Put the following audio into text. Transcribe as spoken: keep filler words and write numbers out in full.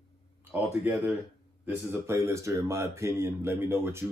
Altogether, this is a playlister in my opinion. Let me know what you